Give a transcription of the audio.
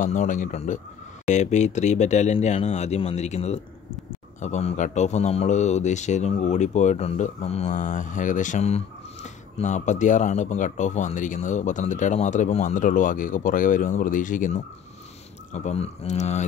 വന്നു തുടങ്ങിയിട്ടുണ്ട്. KP 3 ബറ്റാലിയന്റെയാണ് ആദ്യം വന്നിരിക്കുന്നത്. അപ്പം കട്ട് ഓഫ് നമ്മൾ ഉദ്ദേശിച്ചതിലും കൂടിപ്പോയിട്ടുണ്ട്. അപ്പം ഏകദേശം 46 ഇപ്പം കട്ട് ഓഫ് വന്നിരിക്കുന്നത്. പത്തനംതിട്ടയുടെ മാത്രമേ ഇപ്പം വന്നിട്ടുള്ളൂ, ബാക്കിയൊക്കെ പുറകെ വരുമെന്ന് പ്രതീക്ഷിക്കുന്നു. അപ്പം.